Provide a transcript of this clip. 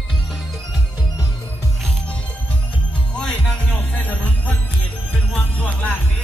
โอ้ย นั่งโยกใส่ถนนคอนกรีต เป็นห่วงช่วงล่างนี